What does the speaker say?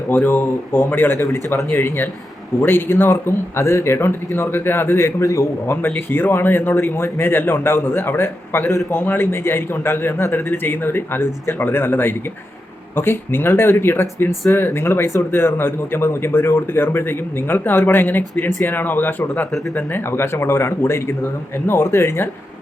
ഓരോ കോമഡികളൊക്കെ വിളിച്ച് പറഞ്ഞു കഴിഞ്ഞാൽ കൂടെ ഇരിക്കുന്നവർക്കും അത് കേട്ടോണ്ടിരിക്കുന്നവർക്കൊക്കെ അത് കേൾക്കുമ്പോഴത്തേക്കും ഓ അവൻ വലിയ ഹീറോ ആണ് എന്നുള്ളൊരു ഇമേജ് അല്ല ഉണ്ടാകുന്നത്. അവിടെ പകരം ഒരു കോമാളി ഇമേജ് ആയിരിക്കും ഉണ്ടാകുക എന്ന് അത്തരത്തിൽ ചെയ്യുന്നവർ ആലോചിച്ചാൽ വളരെ നല്ലതായിരിക്കും. ഓക്കെ, നിങ്ങളുടെ ഒരു തിയേറ്റർ എക്സ്പീരിയൻസ് നിങ്ങൾ പൈസ കൊടുത്ത് കയറുന്ന ഒരു 150 150 രൂപ കൊടുത്ത് കയറുമ്പോഴത്തേക്കും നിങ്ങൾക്ക് ആ ഒരു പടം എങ്ങനെ എക്സ്പീരിയൻസ് ചെയ്യാനാണോ അവകാശമുള്ളത് അത്തരത്തിൽ തന്നെ അവകാശമുള്ളവരാണ് കൂടെ ഇരിക്കുന്നതെന്നും എന്ന് ഓർത്ത് കഴിഞ്ഞാൽ.